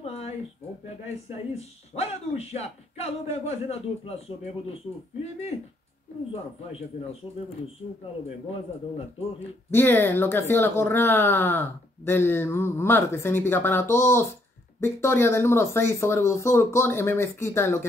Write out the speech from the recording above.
Mais, vamos pegar esse aí, só na ducha. Carlos Bengozi na dupla, Soberbo do Sul firme. Cruzou a faixa final, Soberbo do Sul, Carlos Bengoza, Adão na Torre. Bien, lo que ha sido la jornada del martes en Hípica para Todos. Victoria del número 6, Soberbo do Sul, con M. Mezquita en lo que